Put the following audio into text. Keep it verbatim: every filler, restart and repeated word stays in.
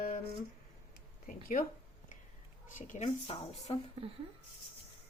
Thank you. Şekerim, sağ olasın.